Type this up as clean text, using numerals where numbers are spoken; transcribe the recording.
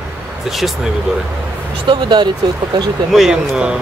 За честные выборы. Что вы дарите? Вот покажите. Мы им